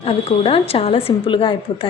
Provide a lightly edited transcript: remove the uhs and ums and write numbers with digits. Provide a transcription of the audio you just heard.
అవి కూడా చాలా సింపుల్గా అయిపోతాయి.